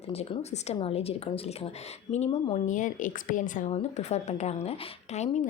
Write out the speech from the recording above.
தெரிஞ்சுக்கணும், system knowledge இருக்கணும்னு சொல்லியிருக்காங்க. Minimum 1 year experience வந்து ப்ரிஃபர் பண்ணுறாங்க. டைமிங்.